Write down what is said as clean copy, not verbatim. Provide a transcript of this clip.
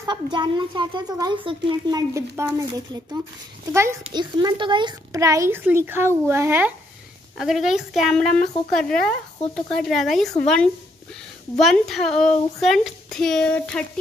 आप जानना चाहते हैं तो गाइस एक मिनट मैं डिब्बा में देख लेता हूँ। तो गाइस इसमें तो गाइस प्राइस लिखा हुआ है। अगर गाइस कैमरा में शो कर रहा है, शो तो कर रहा है गाइस 1030।